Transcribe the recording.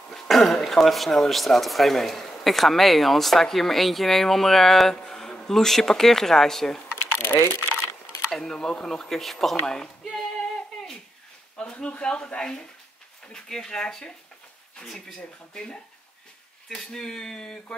Ik ga even snel naar de straat, of ga je mee? Ik ga mee, anders sta ik hier maar eentje in een of andere loesje parkeergarage. Ja. Hey. En we mogen nog een keertje Palma heen. Yay! We hadden genoeg geld uiteindelijk in de parkeergarage. In principe eens even gaan pinnen. Het is nu